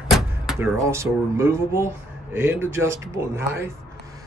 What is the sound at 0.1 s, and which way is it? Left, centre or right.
A man's voice, centre.